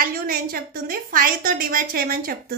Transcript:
వాల్యూని ఏం చెప్తుంది? 5తో డివైడ్ చేయమని చెప్తుంది.